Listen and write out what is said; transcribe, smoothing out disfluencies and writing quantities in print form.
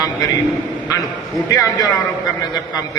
काम करील आणि खोटे आमच्यावर आरोप करण्याचं काम करील.